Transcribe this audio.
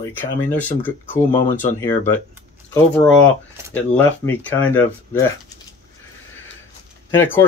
I mean, there's some good, cool moments on here, but overall, it left me kind of, yeah. And of course,